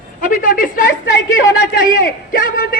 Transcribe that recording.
अभी तो destroy strike ही होना चाहिए। क्या बोलते?